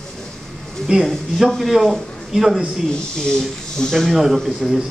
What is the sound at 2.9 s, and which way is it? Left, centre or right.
Speech, centre.